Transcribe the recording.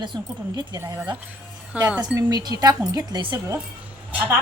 लसूण कुटून घेतलेला आहे बघा. त्यातच मी मीठ टाकून घेतलंय सगळं. आता.